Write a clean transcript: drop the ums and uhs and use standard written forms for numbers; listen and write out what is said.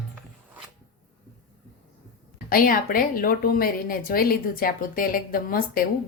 અહીંયા આપણે લોટ ઉમેરીને જોઈ લીધું છે, આપણું તેલ એકદમ મસ્ત એવું.